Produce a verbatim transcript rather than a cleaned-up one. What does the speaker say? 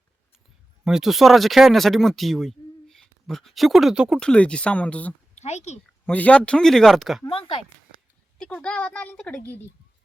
म्हणजे तू स्वराच्या खेळण्यासाठी म्हणती होय. बरं, हे कुठं तो कुठलं आहे ती सामान तुझं? हाय की. म्हणजे ह्यात ठेवून गेली घरात का? मग काय, तिकडं गावात आली, तिकडे गेली.